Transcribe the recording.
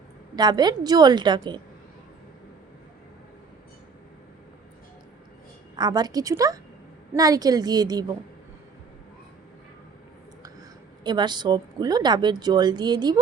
ডাবের জলটাকে। আবার কিছুটা নারকেল দিয়ে দিব। এবার সবগুলো ডাবের জল দিয়ে দিব।